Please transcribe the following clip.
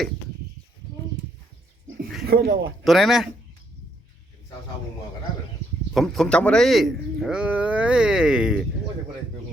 ตัวไหนนะ เศร้าๆมัวๆก็ได้เลย ผมจำไม่ได้เอ้ย โอ้ยจะบ่ได้ไป